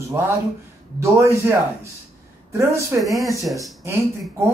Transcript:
Usuário, R$ 2. Transferências entre